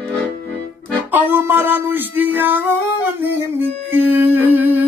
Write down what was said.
Au, Mara nu știa nimic.